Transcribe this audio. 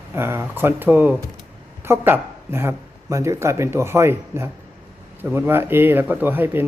Control เท่ากับนะครับ มันจะกลายเป็นตัวห้อยนะครับ สมมติว่า A แล้วก็ตัวให้เป็น